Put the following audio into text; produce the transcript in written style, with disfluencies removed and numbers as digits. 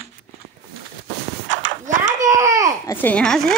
अच्छा यहाँ से।